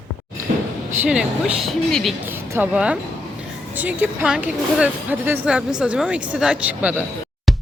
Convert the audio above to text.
Şimdi bu şimdilik tabağım. Çünkü pankek ve patates kızartması alacağım ama ikisi daha çıkmadı.